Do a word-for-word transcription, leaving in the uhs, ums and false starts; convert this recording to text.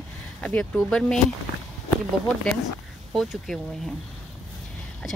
अभी अक्टूबर में ये बहुत डेंस हो चुके हुए हैं। अच्छा।